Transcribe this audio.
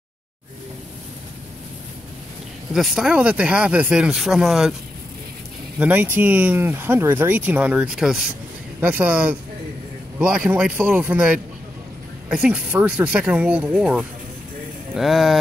The style that they have this in is from the 1900s or 1800s, because that's a black and white photo from the, I think, First or Second World War.